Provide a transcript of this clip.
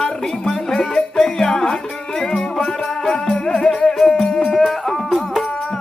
மலையத்தை ஆண்டு வர.